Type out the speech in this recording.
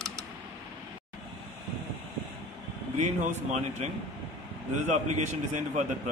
Greenhouse monitoring. This is the application designed for that.